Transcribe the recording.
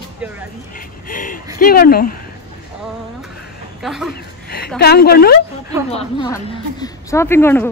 के गर्नु? काम गर्नु, सपिङ गर्नु।